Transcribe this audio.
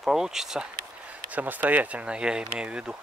Получится. Самостоятельно, я имею в виду.